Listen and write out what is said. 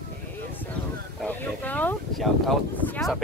Okay, so there you go. Shout out Shout sa